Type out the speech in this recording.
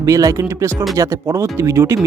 Bell আইকনটি press করবে, যাতে পরবর্তী ভিডিওটি।